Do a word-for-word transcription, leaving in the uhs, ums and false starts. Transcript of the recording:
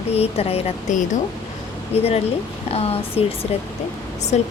ಈ ಥರ ಇರುತ್ತೆ ಇದು. ಇದರಲ್ಲಿ ಸೀಡ್ಸ್ ಇರುತ್ತೆ ಸ್ವಲ್ಪ.